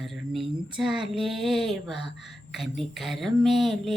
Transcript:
కరుణించలేవా, కనికరమే.